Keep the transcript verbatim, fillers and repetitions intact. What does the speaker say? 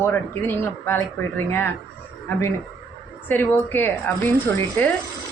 போர் அடிக்குது, நீங்களும் வேலைக்கு போயிடுறீங்க அப்படின்னு. சரி ஓகே அப்படின்னு சொல்லிட்டு.